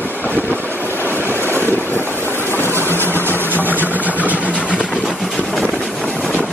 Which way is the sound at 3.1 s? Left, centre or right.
Right.